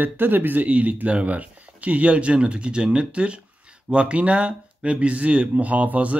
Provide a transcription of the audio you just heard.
Ahirette de bize iyilikler ver. Ki hiyel cennetu, ki cennettir. Ve qina, ve bizi muhafaza.